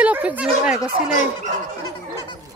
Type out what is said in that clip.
Lo pui zu ai ko si lei.